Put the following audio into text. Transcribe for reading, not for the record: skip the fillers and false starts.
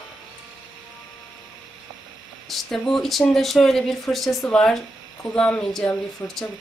İşte bu içinde şöyle bir fırçası var. Kullanmayacağım bir fırça.